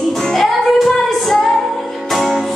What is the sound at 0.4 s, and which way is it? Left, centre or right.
Music, centre.